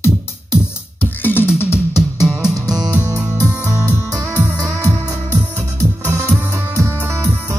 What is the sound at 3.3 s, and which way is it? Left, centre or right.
Music, left.